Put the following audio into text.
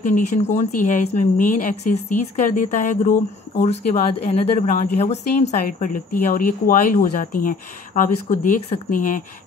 Condition कौन सी है? इसमें main axis seize कर देता है ग्रो और उसके बाद अनदर ब्रांच जो है वो सेम साइड पर लगती है और ये क्वाइल हो जाती हैं। आप इसको देख सकते हैं।